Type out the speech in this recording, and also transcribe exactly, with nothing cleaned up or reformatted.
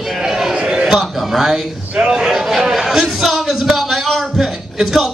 Fuck 'em, right? This song is about my armpit. It's called.